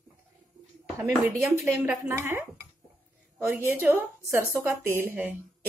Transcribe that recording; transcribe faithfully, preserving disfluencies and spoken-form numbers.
हमें medium flame रखना है। और ये जो सरसों का तेल है,